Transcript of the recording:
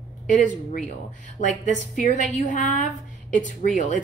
It is real. Like this fear that you have, it's real.